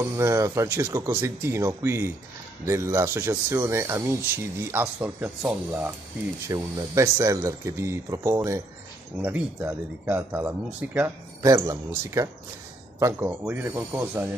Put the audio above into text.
Con Francesco Cosentino qui dell'associazione Amici di Astor Piazzolla. Qui c'è un best seller che vi propone una vita dedicata alla musica, per la musica. Franco, vuoi dire qualcosa agli